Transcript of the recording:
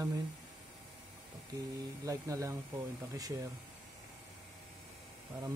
Namin. Paki-like na lang po and paki-share para.